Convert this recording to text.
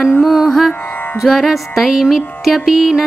मोह ज्वरस्तैमित्यपि न।